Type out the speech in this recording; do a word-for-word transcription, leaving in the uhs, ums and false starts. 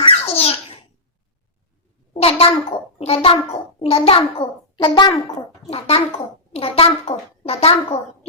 Nie. Do domku, do domku, do domku, do domku, do domku, do domku, do domku.